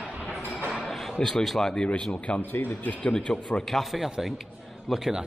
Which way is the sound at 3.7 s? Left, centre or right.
Centre.